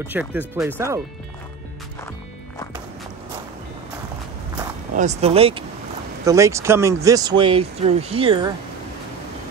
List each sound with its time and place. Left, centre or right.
0.0 s speech: centre
4.9 s speech: right